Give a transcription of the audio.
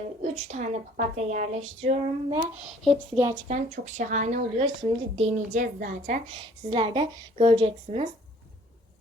3 tane papatya yerleştiriyorum ve hepsi gerçekten çok şahane oluyor. Şimdi deneyeceğiz zaten. Sizler de göreceksiniz.